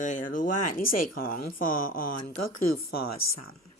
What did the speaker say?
เรารู้ว่านิเสธของ for all ก็คือ for some.